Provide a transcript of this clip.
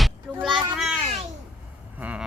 ลุงรัดให้ อืม